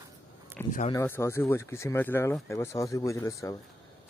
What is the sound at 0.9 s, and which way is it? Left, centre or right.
Speech, centre.